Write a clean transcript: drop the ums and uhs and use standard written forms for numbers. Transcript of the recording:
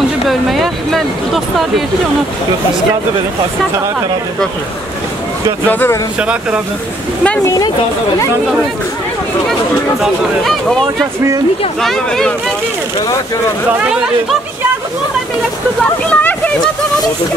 Bölməyə. Mən dostlar deyir ki, onu İcazə verin, şərait yaradın. Götürün. İcazə verin. Şərait yaradın. Mən neynədim? İcazə verin. Zamanı kəsməyin. İcazə verin. İcazə verin. Tofiq Yaqublu da belə tutublar. Vilayət Eyvazovanı.